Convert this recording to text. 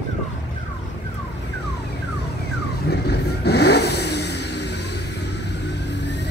(no speech)